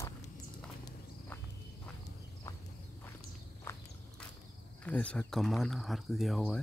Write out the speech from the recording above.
ऐसा कमान हर्क दिया हुआ है।